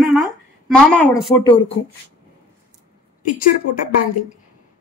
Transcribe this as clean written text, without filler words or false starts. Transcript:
என்னன்னா மாமாவோட ஃபோட்டோ இருக்கும், பிக்சர் போட்ட பேங்கிள்.